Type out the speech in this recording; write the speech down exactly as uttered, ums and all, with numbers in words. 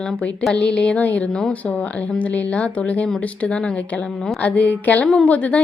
போயிட்டு பள்ளியிலேயே தான் இருந்தோம். ஸோ அல்ஹம்துலில்லாஹ் தொழுகை முடிச்சுட்டு தான் நாங்கள் கிளம்புனோம். அது கிளம்பும்போது தான்.